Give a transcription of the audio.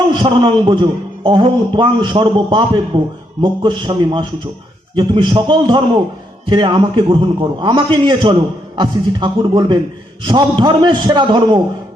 শরণং বোঝ অহং ত্বাং সর্ব পাপেভ্য মোক্ষস্বামী মা শুচ, যে তুমি সকল ধর্ম ছেড়ে আমাকে গ্রহণ করো, আমাকে নিয়ে চলো। আর শ্রী শ্রী ঠাকুর বলবেন সব ধর্মের সেরা ধর্ম।